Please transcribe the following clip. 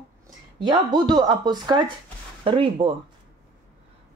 Я буду опускать рыбу.